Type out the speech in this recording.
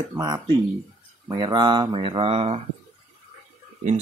Mati, merah, merah.